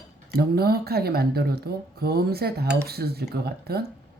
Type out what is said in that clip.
넉넉하게 만들어도 금세 다 없어질 것 같은.